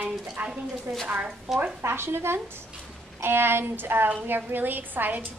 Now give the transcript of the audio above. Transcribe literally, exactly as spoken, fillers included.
And I think this is our fourth fashion event, and uh, we are really excited to